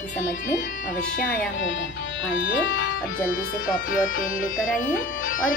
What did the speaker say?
समझ में अवश्य आया होगा। आइए अब जल्दी से कॉपी और पेन लेकर आइए और।